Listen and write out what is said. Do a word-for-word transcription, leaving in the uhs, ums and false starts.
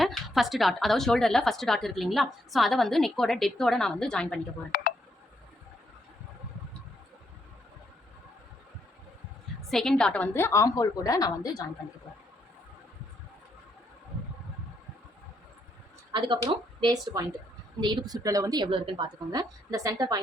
First dot, அதாவது ஷோல்டரில் first dot இருக்கு இல்லைங்களா, ஸோ அதை வந்து நெக்கோட டெப்த்தோட நான் வந்து ஜாயின் பண்ணிக்க போகிறேன். செகண்ட் டாட்டை வந்து ஆம் ஹோல் கூட நான் வந்து ஜாயின் பண்ணிக்க போகிறேன். அதுக்கப்புறம் வேஸ்ட் பாயிண்ட், இந்த இடுப்பு சுற்றளவு வந்து எவ்வளோ இருக்குன்னு பார்த்துக்கோங்க. இந்த சென்டர் பாயிண்ட்.